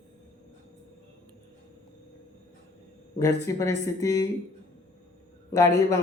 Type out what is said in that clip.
घरची परिस्थिती, गाडी.